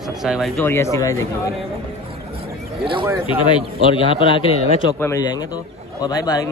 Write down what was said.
सबसे भाई जो और ये ऐसी भाई देख लो भाई, ठीक है भाई। और यहाँ पर आके ले लेना, चौक पर मिल जाएंगे तो। और भाई बार्गेनिंग।